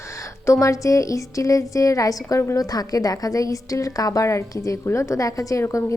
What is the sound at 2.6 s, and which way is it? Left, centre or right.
A woman's voice, left.